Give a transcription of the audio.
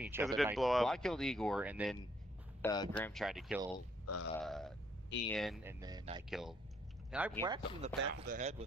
Because it didn't blow up. Well, I killed Igor, and then Graham tried to kill Ian, and then I killed. And I whacked him in the back of the head with.